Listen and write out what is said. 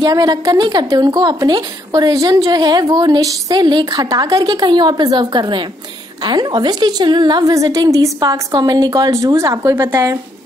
में रखकर नहीं करते, उनको अपने ओरिजिन जो है वो निश से लेक हटा करके कहीं और प्रिजर्व कर रहे हैं। And obviously children love visiting these parks commonly called zoos, आपको ही पता है।